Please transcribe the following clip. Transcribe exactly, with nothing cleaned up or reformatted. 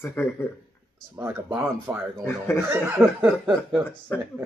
It's like a bonfire going on. You know what I'm saying?